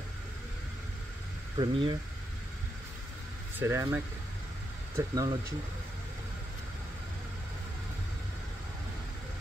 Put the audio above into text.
Premier Ceramic Technology.